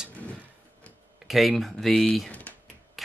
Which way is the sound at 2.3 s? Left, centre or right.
Left.